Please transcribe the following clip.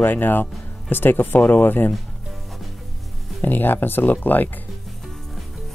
Right now. Let's take a photo of him. And he happens to look like.